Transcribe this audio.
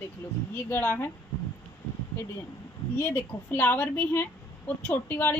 देख लो, ये गला है, ये डिजाइन, ये देखो फ्लावर भी हैं और छोटी वाली।